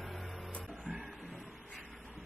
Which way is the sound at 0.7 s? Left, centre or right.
Centre.